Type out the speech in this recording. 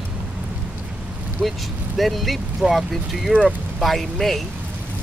Which then leapfrogged into Europe by May.